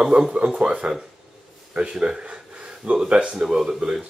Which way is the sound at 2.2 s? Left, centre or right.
Right.